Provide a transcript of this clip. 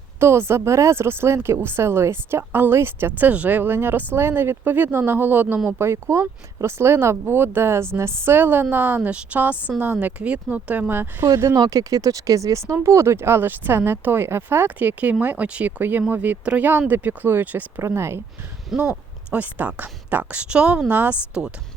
То забере з рослинки усе листя, а листя – це живлення рослини. Відповідно, на голодному пайку рослина буде знесилена, нещасна, не квітнутиме. Поодинокі квіточки, звісно, будуть, але ж це не той ефект, який ми очікуємо від троянди, піклуючись про неї. Ну, ось так. Так, що в нас тут?